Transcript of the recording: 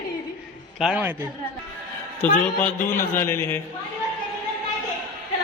काय माहिती, तो जवळपास दोनच झालेली आहे.